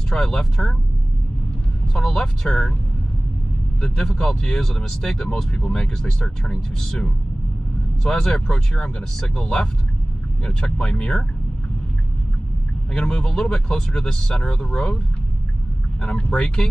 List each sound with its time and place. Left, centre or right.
0.1 s speech: centre
2.0 s speech: centre
3.8 s speech: centre
12.9 s speech: centre
16.0 s speech: centre